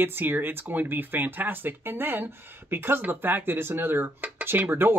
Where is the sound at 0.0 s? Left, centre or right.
Right.